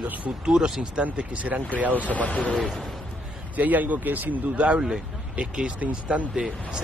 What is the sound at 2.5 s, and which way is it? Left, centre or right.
Speech, centre.